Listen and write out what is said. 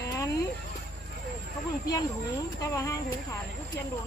นเขาเพิ่งเปลี่ยนถุง แต่ว่าห้างถุงขาดนี่ก็เปลี่ยนโดน